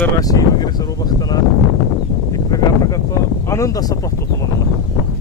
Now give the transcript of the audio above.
राशी वगैरे सर्व बघताना एक वेगळ्या प्रकारचा आनंद असा प्राप्त होतो मनाला.